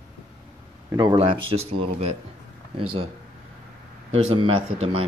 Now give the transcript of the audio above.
It overlaps just a little bit. There's a method to my